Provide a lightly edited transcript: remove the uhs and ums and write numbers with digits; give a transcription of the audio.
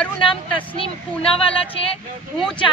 મારું નામ તસનીમ પૂનાવાલા છે. હું.